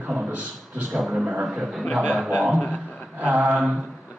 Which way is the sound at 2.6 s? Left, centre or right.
Left.